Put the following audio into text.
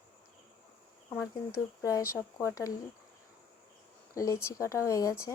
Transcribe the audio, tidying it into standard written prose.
আমার কিন্তু প্রায় সব কটা লেচি কাটা হয়ে গেছে।